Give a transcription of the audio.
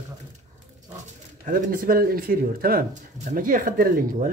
هذا بالنسبة لل inferior، تمام. لما اجي اخدر ال lingual.